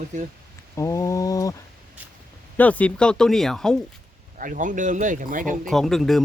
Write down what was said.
ซื้อ อ๋อแล้วสิมเก่าตัวนี้อะเฮา อันของเดิมเลยสมัยเดิม ของเดิม